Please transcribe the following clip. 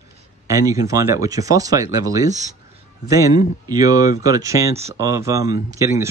and you can find out what your phosphate level is, then you've got a chance of getting this.